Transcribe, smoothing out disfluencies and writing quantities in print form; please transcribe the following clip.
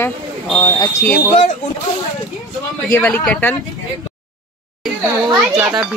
और अच्छी है बहुत। ये वाली केटल बहुत ज़्यादा।